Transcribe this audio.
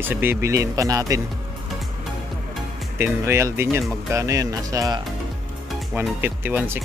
Sa bibiliin pa natin. 10 riyal din yun. Magkano yun? Nasa 150, 160.